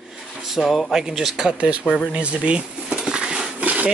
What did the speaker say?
So I can just cut this wherever it needs to be.